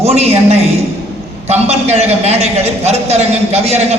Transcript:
கூனி என்னை கம்பன் கழக மேடைகளில் கருத்தரங்கம் கவியரங்கம்.